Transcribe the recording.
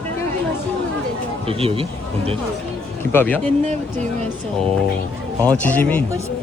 여기 맛있는데. 여기? 뭔데? 김밥이야? 옛날부터 유명했어. 어. 아, 지짐이.